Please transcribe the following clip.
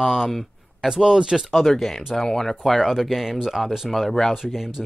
As well as just other games. I want to acquire other games. There's some other browser games and